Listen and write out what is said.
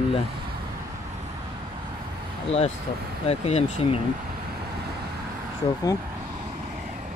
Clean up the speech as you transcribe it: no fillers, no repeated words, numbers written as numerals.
الله، الله يستر لا يكون يمشي معي. شوفوا.